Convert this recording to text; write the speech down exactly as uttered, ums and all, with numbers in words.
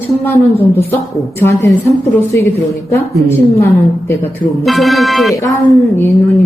천만 원 정도 썼고 저한테는 삼 퍼센트 수익이 들어오니까 삼십만 원대가 들어오는 거예요. 저는 이렇게 깐 인원이.